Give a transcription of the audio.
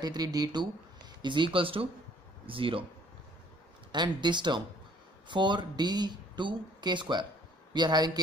33d2 is equals to 0. And this term 4d2 k square, we are having k